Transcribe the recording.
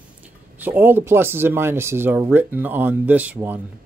So all the pluses and minuses are written on this one.